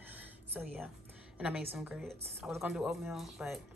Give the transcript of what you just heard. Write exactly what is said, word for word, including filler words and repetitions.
So yeah, and I made some grits. I was gonna do oatmeal, but